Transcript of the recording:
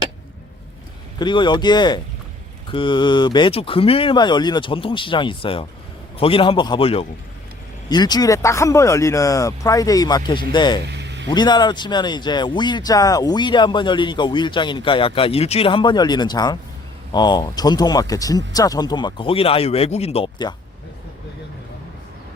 그리고 여기에 그 매주 금요일만 열리는 전통시장이 있어요. 거기를 한번 가보려고. 일주일에 딱 한 번 열리는 Friday market인데 우리나라로 치면은 이제 5일장, 5일에 한 번 열리니까 5일장이니까 약간 일주일에 한 번 열리는 장. 전통 마켓. 진짜 전통 마켓. 거기는 아예 외국인도 없대야.